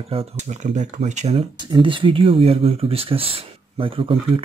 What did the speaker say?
Welcome back to my channel. In this video we are going to discuss microcomputer.